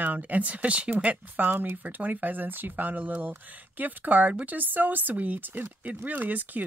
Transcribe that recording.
And so she went and found me for 25 cents. She found a little gift card, which is so sweet. It really is cute.